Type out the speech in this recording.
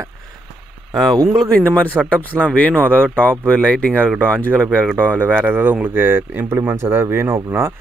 உங்களுக்கு இந்த மாதிரி செட்டப்ஸ்லாம் வேணும், அதாவது டாப்பு லைட்டிங்காக இருக்கட்டும், அஞ்சு கலப்பையாக இருக்கட்டும், இல்லை வேறு ஏதாவது உங்களுக்கு இம்ப்ளிமெண்ட்ஸ் ஏதாவது வேணும் அப்படின்னா.